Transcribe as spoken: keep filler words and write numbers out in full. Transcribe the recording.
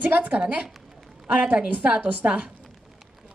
ちがつからね、新たにスタートした。